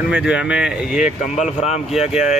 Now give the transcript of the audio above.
इनमें जो हमें ये कंबल फराहम किया गया है।